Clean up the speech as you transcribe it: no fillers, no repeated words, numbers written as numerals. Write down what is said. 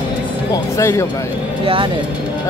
What stadium, mate? Yeah, I know.